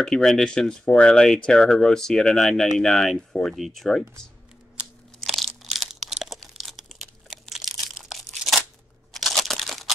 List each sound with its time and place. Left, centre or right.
0.0 s speech: centre
4.7 s crunch: centre
8.0 s crumpling: centre
9.1 s crunch: centre